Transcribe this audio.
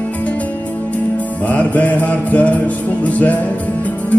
Maar bij haar thuis vonden zij.